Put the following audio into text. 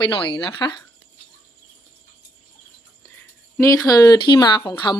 ไปหน่อยนะคะ นี่คือที่มาของคำ